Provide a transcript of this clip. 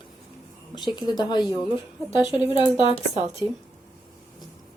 Bu şekilde daha iyi olur. Hatta şöyle biraz daha kısaltayım.